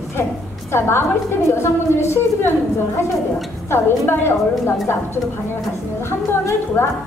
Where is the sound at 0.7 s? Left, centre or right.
Left.